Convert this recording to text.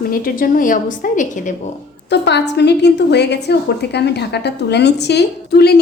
মিনিটের জন্য এই অবস্থায় রেখে দেব। তো 5 মিনিট কিন্তু হয়ে গেছে, ওপর থেকে আমি ঢাকাটা তুলে নিচ্ছি। তুলে।